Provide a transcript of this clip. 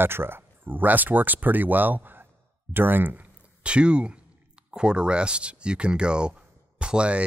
Rest works pretty well. During 2 quarter rests, you can go play.